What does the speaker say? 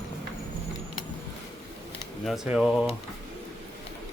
안녕하세요.